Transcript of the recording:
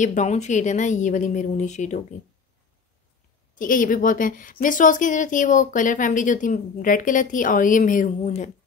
ये brown shade है ना, ये वाली मेरूनी शेड होगी, ठीक है। ये भी बहुत प्यारा। मिस रोज़ की जो थी वो कलर फैमिली जो थी रेड कलर थी और ये मेरून है।